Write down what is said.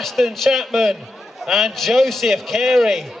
Aston Chapman and Joseph Carey.